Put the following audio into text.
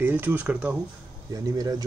Tell choose करता हूँ, यानी मेरा जो।